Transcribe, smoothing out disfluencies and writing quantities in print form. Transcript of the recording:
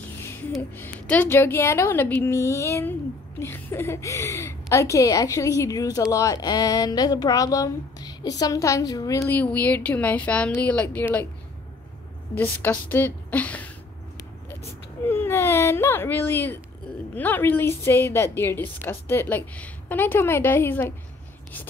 Just joking, I don't want to be mean. Okay, actually he drools a lot, and that's a problem. It's sometimes really weird to my family, like they're like disgusted. Nah, not really say that they're disgusted. Like when I told my dad, he's like, is